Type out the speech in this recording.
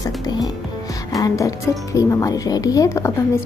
सकते हैं। And that's it, cream हमारी रेडी है। तो अब हम इस